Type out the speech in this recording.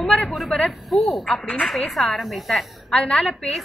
குமரகுருபரர் பூ அப்படின்னு பேச ஆரம்பித்தார். அதனால பேச.